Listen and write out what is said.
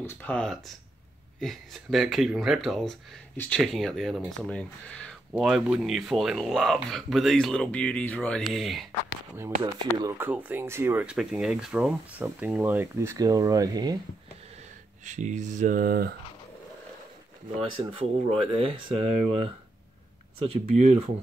Parts is about keeping reptiles is checking out the animals. I mean, why wouldn't you fall in love with these little beauties right here? I mean, we've got a few little cool things here we're expecting eggs from. Something like this girl right here. She's nice and full right there. So such a beautiful,